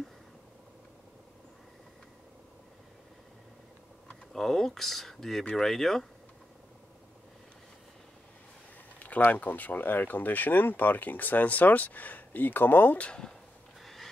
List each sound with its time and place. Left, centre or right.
4.3 s speech: centre
9.0 s speech: left
13.0 s speech: centre
13.8 s a sound: centre